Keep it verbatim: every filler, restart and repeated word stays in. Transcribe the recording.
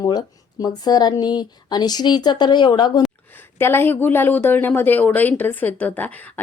मग सरांनी आणि श्रीचा तर एवढा गोंधळ, त्यालाही गुलाल उधळण्यामध्ये एवढं इंटरेस्ट येत होता.